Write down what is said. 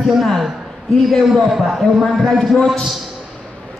Nacional, ILGA Europa e Human Rights Watch.